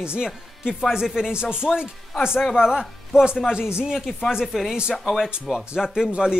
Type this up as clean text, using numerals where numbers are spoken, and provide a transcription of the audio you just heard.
Que faz referência ao Sonic, a SEGA vai lá, posta imagenzinha que faz referência ao Xbox. Já temos ali.